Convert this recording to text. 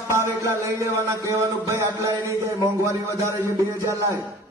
આવે એટલા લઈ લેવાના, કહેવાનું ભાઈ આટલા એ નહીં જાય, મોંઘવારી વધારે છે, 2000 લાય.